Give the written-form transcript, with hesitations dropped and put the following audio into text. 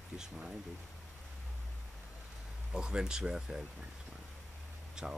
Geschmeidig. Auch wenn es schwer fällt manchmal. Ciao.